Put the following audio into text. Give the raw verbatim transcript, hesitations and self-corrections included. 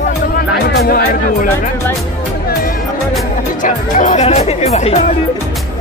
ତମ ଆଗରେ ଯୋଉ ଭଳିଆ ପୁରା। ଭାଇ।